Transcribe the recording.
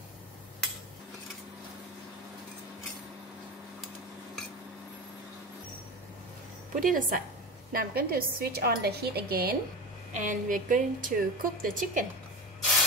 Put it aside. Now I'm going to switch on the heat again, and we're going to cook the chicken.